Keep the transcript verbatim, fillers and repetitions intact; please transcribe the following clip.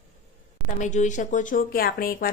તમે જોઈ શકો છો કે આપણે એકવાર.